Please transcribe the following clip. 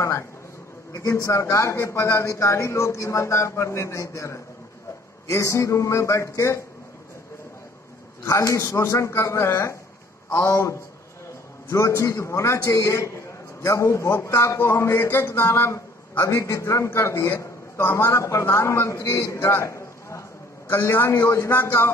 बनाएंगे, लेकिन सरकार के पदाधिकारी लोग ईमानदार बनने नहीं दे रहे हैं। एसी रूम में बैठ के खाली शोषण कर रहे हैं और जो चीज होना चाहिए, जब उपभोक्ता को हम एक एक दाना अभी वितरण कर दिए तो हमारा प्रधानमंत्री कल्याण योजना का।